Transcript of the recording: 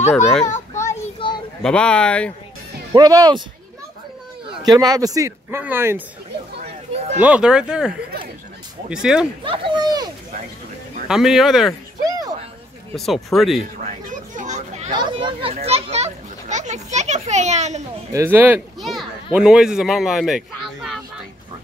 Bird, right? Bye-bye. What are those? Get them out of a seat. Mountain lions. Look, they're right there. You see them? Mountain lions. How many are there? Two. They're so pretty. That's my second favorite animal. Is it? Yeah. What noise does a mountain lion make?